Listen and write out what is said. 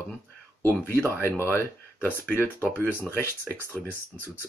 Um wieder einmal das Bild der bösen Rechtsextremisten zu